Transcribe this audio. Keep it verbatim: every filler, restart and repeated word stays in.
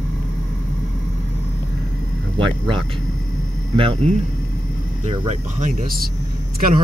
White Rock Mountain, there right behind us. It's kind of hard.